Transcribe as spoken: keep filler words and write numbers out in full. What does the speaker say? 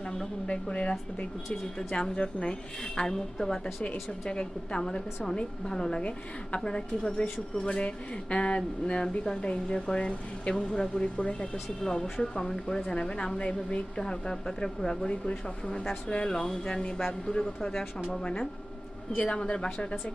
আমরা হুন্ডাই করে রাস্তা দিয়ে ঘুরছি, যেহেতু যানজট নাই আর মুক্ত বাতাসে এসব জায়গায় ঘুরতে আমাদের কাছে অনেক ভালো লাগে। আপনারা কিভাবে শুক্রবারে বিকালটা এনজয় করেন এবং ঘোরাঘুরি করে থাকেন সেগুলো অবশ্যই কমেন্ট করে জানাবেন। আমরা এভাবে একটু হালকা পাতলা ঘোরাঘুরি করি, সবসময় তো আসলে লং জার্নি বা দূরে কোথাও যাওয়া সম্ভব হয় না, যেটা আমাদের বাসার কাছে।